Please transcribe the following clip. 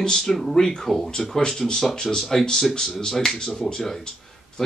Instant recall to questions such as 8 sixes, 8 sixes are 48. If they